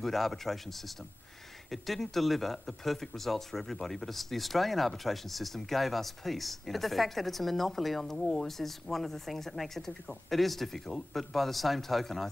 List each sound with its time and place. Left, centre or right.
0.0 s speech: centre